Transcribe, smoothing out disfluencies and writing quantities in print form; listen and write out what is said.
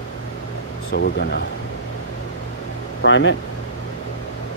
So we're gonna prime it.